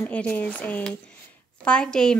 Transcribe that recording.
It is a 5-day